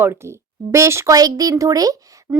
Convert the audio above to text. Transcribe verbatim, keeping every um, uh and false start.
বেশ কয়েকদিন ধরে।